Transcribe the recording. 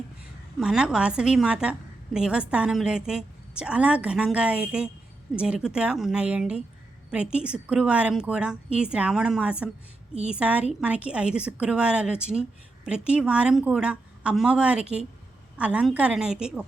మన వాసవి మాత దేవస్థానంలో అయితే చాలా ఘనంగా అయితే జరుగుతూ ఉన్నాయండి. ప్రతి శుక్రవారం కూడా ఈ శ్రావణ మాసం ఈసారి మనకి 5 శుక్రవారాలు వచ్చినాయి. ప్రతి వారం కూడా అమ్మవారికి అలంకరణ అయితే.